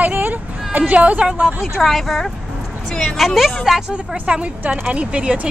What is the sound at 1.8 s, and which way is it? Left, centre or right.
Speech, centre.